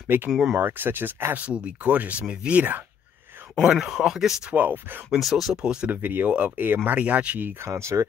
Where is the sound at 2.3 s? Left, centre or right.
Centre.